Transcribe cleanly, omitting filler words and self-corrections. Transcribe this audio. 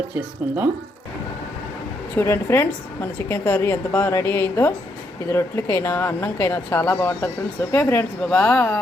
చేసుకుందాం. చూడండి ఫ్రెండ్స్, మన చికెన్ కర్రీ ఎంత బాగా రెడీ అయిందో. ఇది రొట్టెలకైనా అన్నంకైనా చాలా బాగుంటుంది friends. Okay friends, bye.